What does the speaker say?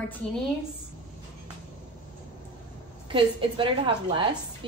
Martinis. Because it's better to have less.